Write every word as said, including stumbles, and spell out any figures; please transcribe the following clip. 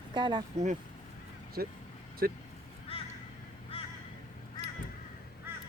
Skylar. Come here. Sit. Sit.